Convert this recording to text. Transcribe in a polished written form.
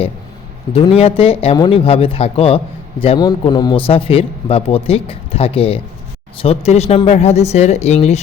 দুনিয়াতে এমনইভাবে থাকো যেমন কোনো মুসাফির বা পথিক থাকে। 36 নম্বর হাদিসের ইংলিশ।